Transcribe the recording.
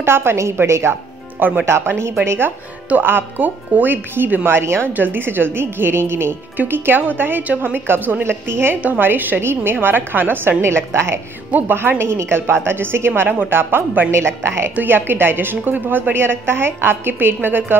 मोटापा नहीं बढ़ेगा, और मोटापा नहीं बढ़ेगा तो आपको कोई भी बीमारियां जल्दी से जल्दी घेरेंगी नहीं। क्योंकि क्या होता है, जब हमें कब्ज होने लगती है तो हमारे शरीर में हमारा खाना सड़ने लगता है, वो बाहर नहीं निकल पाता, जिससे कि हमारा मोटापा बढ़ने लगता है। तो ये आपके डाइजेशन को भी बहुत बढ़िया रखता है। आपके पेट में अगर